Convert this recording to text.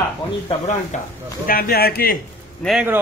Bonita, blanca. Y también aquí, negro.